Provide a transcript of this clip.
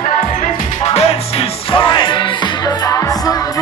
Mens vi skreg.